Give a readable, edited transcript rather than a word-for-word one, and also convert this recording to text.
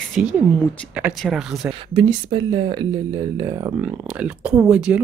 موت، عرفتي راه غزال. بالنسبة للقوة ديالو.